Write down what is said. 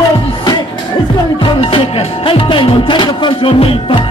World is sick, it's getting kind of sicker. Hey Damo, take a photo of me.